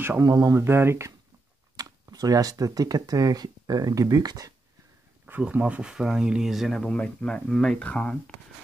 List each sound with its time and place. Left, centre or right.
0.2 s speech: right
0.6 s speech: right
1.8 s speech: right
5.4 s speech: centre
7.0 s speech: centre